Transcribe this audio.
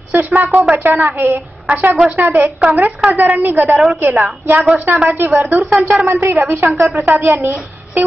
सुषमा को बचाना है अशा घोषणा देत काँग्रेस खासदारांनी गदारोळ केला. या घोषणाबाजीवर दूरसंचार मंत्री रविशंकर प्रसाद यांनी.